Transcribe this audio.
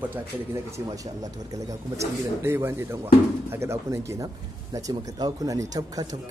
Tabbata kai da gida ka ce masha Allah tabarkalla. Ga kuma cikin gidan ɗaya bayan ɗaya, ɗan uwa. Haka ɗakunan kenan. Na ce maka ɗakuna ne tafka tafka.